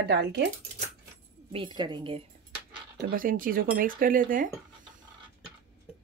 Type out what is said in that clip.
डाल के बीट करेंगे। तो बस इन चीज़ों को मिक्स कर लेते हैं।